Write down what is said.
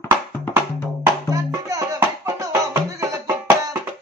சான்ஸுக்காக wait பண்ணவா முதுகுல குத்த.